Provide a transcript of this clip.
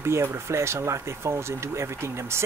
Be able to flash unlock their phones and do everything themselves.